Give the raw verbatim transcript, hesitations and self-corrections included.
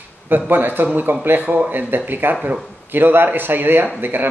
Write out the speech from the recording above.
Bueno, esto es muy complejo de explicar, pero quiero dar esa idea de que realmente